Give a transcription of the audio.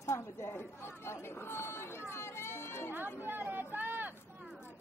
Time of day. Outfield, heads up.